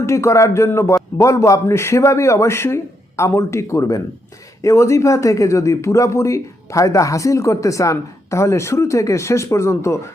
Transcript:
করার জন্য বলবো, আপনি সেভাবেই অবশ্যই আমলটি করবেন। এ ওজিফা থেকে যদি পুরোপুরি ফায়দা হাসিল করতে চান, তাহলে শুরু থেকে শেষ পর্যন্ত।